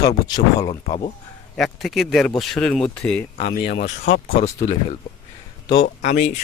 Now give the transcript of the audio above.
সর্বোচ্চ ফলন পাবো। 1 থেকে 1.5 বছরের মধ্যে আমি আমার সব খরচ তুলে ফেলব। তো আমি।